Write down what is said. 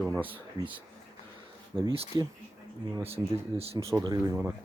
У нас вісь навіски, 700 гривень вона.